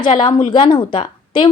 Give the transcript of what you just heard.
राजाला मुलगा नव्हता.